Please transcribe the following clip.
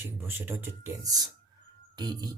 শিখবো সেটা হচ্ছে টেন্স, TENSE।